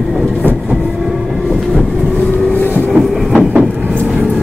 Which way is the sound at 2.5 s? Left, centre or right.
Left.